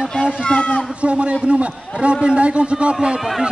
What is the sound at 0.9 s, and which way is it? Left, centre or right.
A man's voice, right.